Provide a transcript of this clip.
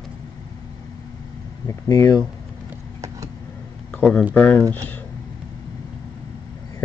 McNeil, Corbin Burnes,